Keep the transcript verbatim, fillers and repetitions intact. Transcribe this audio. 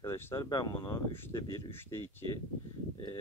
Arkadaşlar ben bunu üçte bir, üçte iki,